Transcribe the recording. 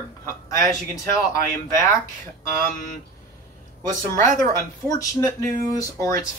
As you can tell, I am back, with some rather unfortunate news, or it's